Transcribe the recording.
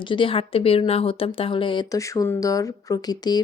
যদি হাঁটতে বের না হতাম তাহলে এত সুন্দর প্রকৃতির।